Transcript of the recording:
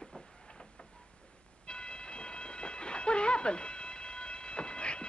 What happened?